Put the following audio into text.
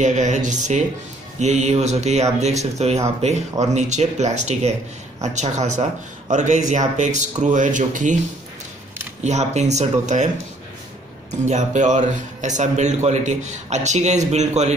गया है जिससे ये हो सके। आप देख सकते हो यहाँ पे, और नीचे प्लास्टिक है अच्छा खासा। और गाइज यहाँ पे एक स्क्रू है जो कि यहाँ पे इंसर्ट होता है यहाँ पे। और ऐसा बिल्ड क्वालिटी अच्छी guys, build quality.